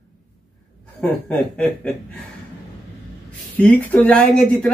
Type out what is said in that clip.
सीख तो जाएंगे जितना।